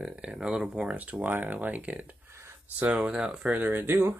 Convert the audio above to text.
and a little more as to why I like it. So without further ado,